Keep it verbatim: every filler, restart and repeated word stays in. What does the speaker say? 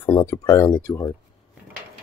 Not to pry on it too hard.